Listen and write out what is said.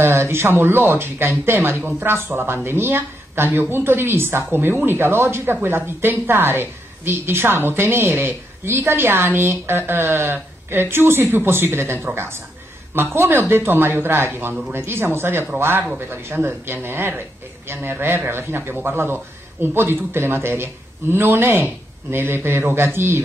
Diciamo, logica in tema di contrasto alla pandemia, dal mio punto di vista, come unica logica, quella di tentare di, diciamo, tenere gli italiani chiusi il più possibile dentro casa. Ma come ho detto a Mario Draghi quando lunedì siamo stati a trovarlo per la vicenda del PNR e PNRR, alla fine abbiamo parlato un po' di tutte le materie, non è nelle prerogative.